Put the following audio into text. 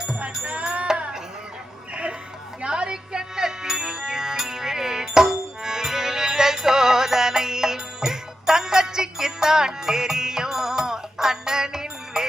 அண்ணா, யாருக்கென்ன தீங்கு செய்தேன்? ஏன் இந்த சோதனை? தங்கச்சிக்குத்தான் தெரியும் அண்ணனின்.